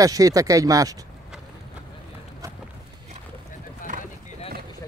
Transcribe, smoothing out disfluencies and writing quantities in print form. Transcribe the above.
Szeressétek egymást!